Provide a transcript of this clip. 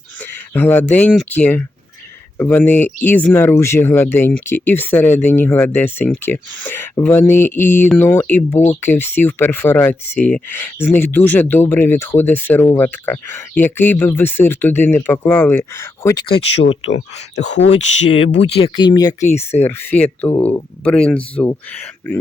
Гладенькі, вони і знаружі гладенькі, і всередині гладесенькі. Вони і дно, і боки всі в перфорації. З них дуже добре відходить сироватка. Який би ви сир туди не поклали, хоч качоту, хоч будь-який м'який сир, фету, бринзу.